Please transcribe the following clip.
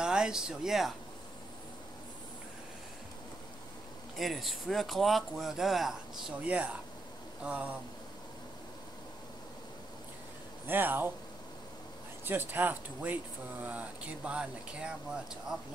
Guys, so yeah. It is 3 o'clock where they're at. So yeah. Now, I just have to wait for Kid Behind the Camera to upload.